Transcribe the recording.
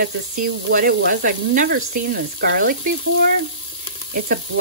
To see what it was. I've never seen this garlic before. It's a